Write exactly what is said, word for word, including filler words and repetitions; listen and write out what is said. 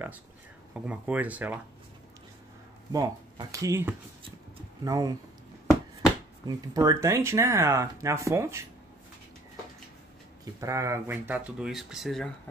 Alguma coisa, sei lá. Bom, aqui não muito importante, né? A, a fonte. Que pra aguentar tudo isso precisa.